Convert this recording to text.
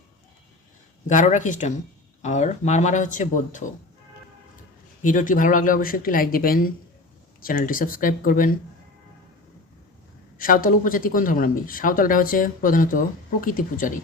গারোরা খ্রিস্টান আর মারমারা হচ্ছে বৌদ্ধ। ভিডিওটি ভালো লাগলে অবশ্যই একটি লাইক দিবেন, চ্যানেলটি সাবস্ক্রাইব করবেন। সাঁওতাল উপজাতি কোন ধর্মাবলম্বী? সাঁওতালরা হচ্ছে প্রধানত প্রকৃতি পূজারী।